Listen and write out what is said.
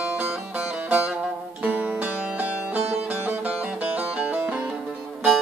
(no speech)